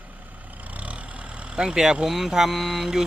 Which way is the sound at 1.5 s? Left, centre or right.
Centre.